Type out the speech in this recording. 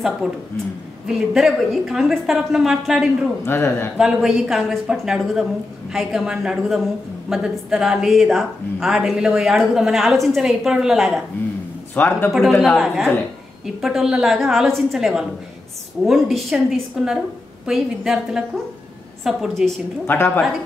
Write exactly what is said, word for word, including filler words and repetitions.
Support. వీళ్ళిద్దరే పోయి కాంగ్రెస్ తరఫున మాట్లాడిండ్రు. వాళ్ళు పోయి కాంగ్రెస్ పార్టీని అడుగుదాము, హైకమాండ్ని అడుగుదాము, మద్దతు ఇస్తారా లేదా, ఆ ఢిల్లీలో పోయి అడుగుదామని ఆలోచించలే. ఇప్పటిలాగా ఇప్పటోళ్ళలాగా ఇప్పటోళ్ళలాగా ఆలోచించలే వాళ్ళు. ఓన్ డిసిషన్ తీసుకున్నారు, పోయి విద్యార్థులకు సపోర్ట్ చేసిండ్రు. అది.